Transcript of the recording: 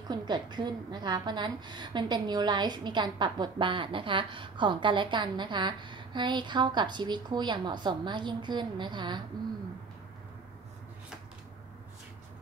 คุณเกิดขึ้นนะคะ เพราะนั้นมันเป็น new life มีการปรับบทบาทนะคะของกันและกันนะคะ ให้เข้ากับชีวิตคู่อย่างเหมาะสมมากยิ่งขึ้นนะคะ